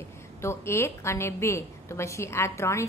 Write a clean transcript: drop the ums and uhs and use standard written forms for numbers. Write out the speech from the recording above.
તો 1 અને 2, તો પછી આ ત્રણ.